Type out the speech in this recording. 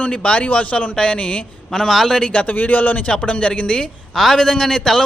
నుండి భారీ వర్షాలు ఉంటాయని మనం ఆల్రెడీ గత వీడియోలోనే చెప్పడం జరిగింది. ఆ విధంగానే.